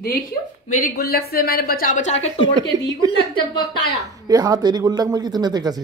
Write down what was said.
देखियो मेरी गुल्लक से मैंने बचा बचा के तोड़ के दी गुल्लक जब वक्त आया। ये हाँ तेरी गुल्लक में कितने थे कसे?